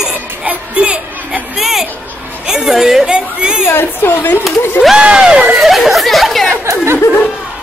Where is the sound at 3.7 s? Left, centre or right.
Left.